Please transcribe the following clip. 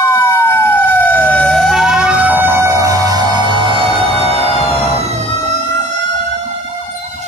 (no speech)